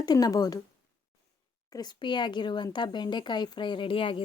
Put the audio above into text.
ತಿನ್ನಬಹುದು. ಕ್ರಿಸ್ಪಿಯಾಗಿರುವಂಥ ಬೆಂಡೆಕಾಯಿ ಫ್ರೈ ರೆಡಿಯಾಗಿದೆ.